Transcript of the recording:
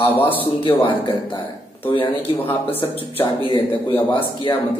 आवाज सुन के वार करता है। तो यानी कि वहां पर सब चुपचाप ही रहता है, कोई आवाज किया मतलब।